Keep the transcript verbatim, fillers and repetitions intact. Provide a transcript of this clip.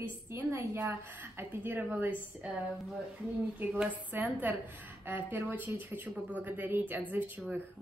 Кристина, я оперировалась в клинике Глаз-центр. В первую очередь хочу поблагодарить отзывчивых